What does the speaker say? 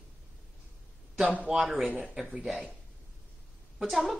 Dump water in it every day, which I'm